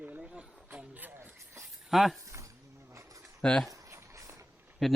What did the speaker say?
ฮะ เอ๊ะ